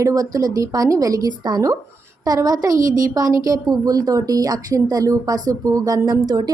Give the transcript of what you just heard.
7 ఒత్తుల దీపాన్ని వెలిగిస్తాను. తర్వాత ఈ దీపానికే పువ్వులతోటి, అక్షింతలు, పసుపు, గంధంతో.